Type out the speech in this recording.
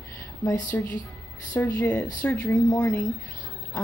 My surgery morning.